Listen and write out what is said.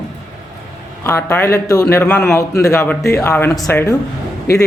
ఆ టాయిలెట్ నిర్మాణం అవుతుంది కాబట్టి ఆ వెనక సైడు ఇది.